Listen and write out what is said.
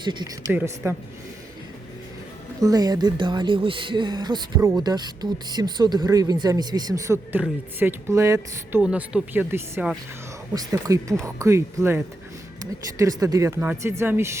1400. Пледи далі, ось розпродаж. Тут 700 гривень замість 830 плед, 100 на 150. Ось такий пухкий плед 419 замість.